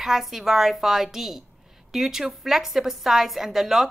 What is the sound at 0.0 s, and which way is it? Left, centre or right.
A woman's voice, centre.